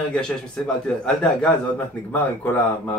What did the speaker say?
שיש מסביב, אל דאגה, זה עוד מעט נגמר עם כל.